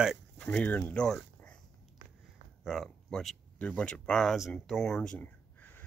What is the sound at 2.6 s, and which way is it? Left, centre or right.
Speech, centre.